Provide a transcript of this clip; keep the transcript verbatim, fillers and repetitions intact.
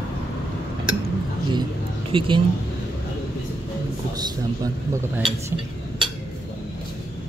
이 튀긴 국수 한번 먹어봐야지.